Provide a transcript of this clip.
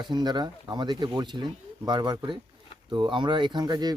বাসিন্দারা আমাদেরকে বলছিলেন বারবার করে, তো আমরা এখানকার যে